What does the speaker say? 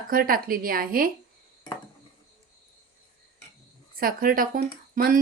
साखर टाकलेली आहे. साखर टाकून मंद.